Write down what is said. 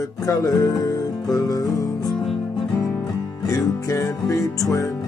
Colored balloons. You can't be twin.